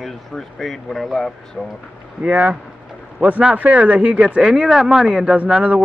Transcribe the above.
His first paid when I left, so. Yeah. Well, it's not fair that he gets any of that money and does none of the work.